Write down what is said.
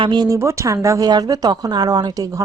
নামিয়ে নিব, ঠান্ডা হয়ে আসবে তখন আরও অনেকটাই ঘন।